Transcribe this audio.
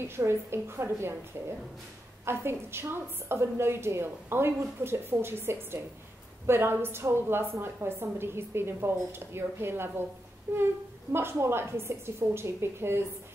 Future is incredibly unclear. I think the chance of a no deal, I would put it 40-60, but I was told last night by somebody who's been involved at the European level, much more likely 60-40, because